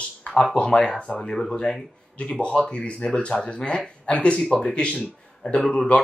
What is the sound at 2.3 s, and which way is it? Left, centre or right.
Speech, left.